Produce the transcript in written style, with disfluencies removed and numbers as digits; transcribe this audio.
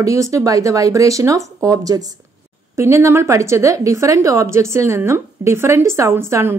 Produced by the vibration of objects. പിന്നെ നമ്മൾ പഠിച്ചത് ഡിഫറെന്റ് ഓബ്ജക്ട്സിൽ നിന്നും ഡിഫറെന്റ് സൗണ്ട്സ് ആണ്.